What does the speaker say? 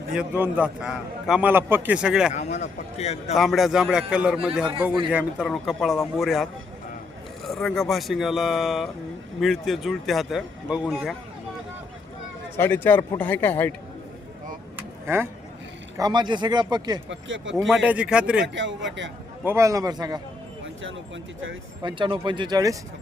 हे दोन दात. कामाला पक्के सगळ्या. आम्हाला पक्के एकदम. तांबड्या जांभळ्या कलर मध्ये हात बघून घ्या मित्रांनो. कपाळाला मोरे हात, रंगभाशिंगाला मिळते जुळते हात बघून घ्या. 4.5 फूट आहे काय हाईट? हा, कामाचे सगळ्या पक्के. पक्के पक्के. उमाट्याची खात्री. उभाट्या उभाट्या. मोबाईल नंबर सांगा. 9545. 9545.